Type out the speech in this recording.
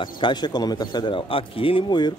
A Caixa Econômica Federal aqui em Limoeiro.